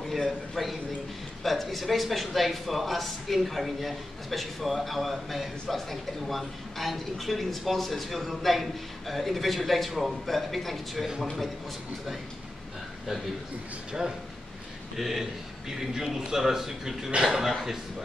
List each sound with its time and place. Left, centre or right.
0.1 s a man's voice: centre
15.0 s a man's voice: centre
17.5 s a man's voice: centre